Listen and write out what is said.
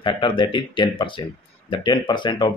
Factor, that is 10%. The 10% of